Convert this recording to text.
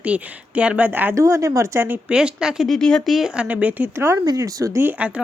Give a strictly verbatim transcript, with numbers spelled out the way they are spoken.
ત્યારબાદ આદુ અને મરચાંની પેસ્ટ નાખી દીધી હતી અને બેથી ત્રણ મિનિટ સુધી આ ત્રણ.